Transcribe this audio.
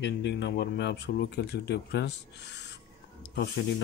Ending number में आप सब लोग खेल सकते हैं friends. House ending.